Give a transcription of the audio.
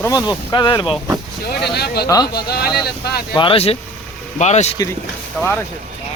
प्रमोद भाऊ, काय जाईल भाव? हा, 1200. 1200 किती? 1200.